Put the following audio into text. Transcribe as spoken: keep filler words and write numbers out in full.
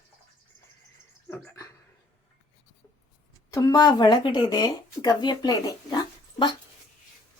ನೋಡೋಣ. ತುಂಬ ಒಳಗಡೆ ಇದೆ, ಗವ್ಯಪ್ಲೆ ಇದೆ. ಈಗ ಬಾ.